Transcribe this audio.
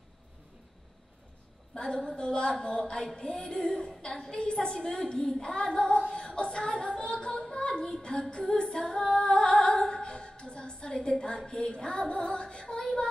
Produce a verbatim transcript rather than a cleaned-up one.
窓元はもう開いてるなんて久しぶりなの。お皿もこんなにたくさん。閉ざされてた部屋も。